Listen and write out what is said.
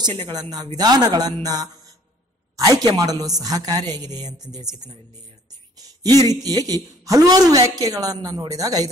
ಕೌಶಲ್ಯಗಳನ್ನ, ವಿಧಾನಗಳನ್ನ ಆಯ್ಕೆ ಮಾಡಲು ಸಹಕಾರಿಯಾಗಿದೆ ಅಂತಂದೇಳಿ ಸಹಿತ ನಾವಿಲ್ಲಿ ಹೇಳ್ತೇವೆ. ಈ ರೀತಿಯಾಗಿ ಹಲವಾರು ವ್ಯಾಖ್ಯೆಗಳನ್ನ ನೋಡಿದಾಗ.